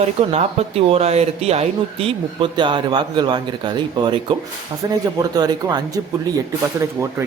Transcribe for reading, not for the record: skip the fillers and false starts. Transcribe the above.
வரைக்கும் 41,536 வாக்குகள் வாங்கியிருக்காரு. இப்போ வரைக்கும் பர்சன்டேஜை பொறுத்த வரைக்கும் 5.8% ஓட்டு.